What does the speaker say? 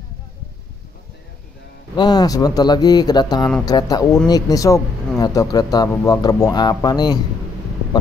Nah, sebentar lagi kedatangan kereta unik nih sob, atau kereta membawa gerbong apa nih?